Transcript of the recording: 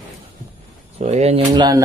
So ayan yung lana.